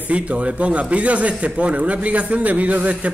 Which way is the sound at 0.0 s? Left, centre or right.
Right.